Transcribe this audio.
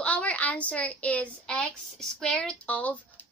Our answer is x square root of